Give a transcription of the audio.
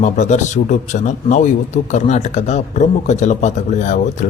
Brothers YouTube channel. ನಾವು ಇವತ್ತು ಕರ್ನಾಟಕದ ಪ್ರಮುಖ ಜಲಪಾತಗಳು ಯಾವುವು.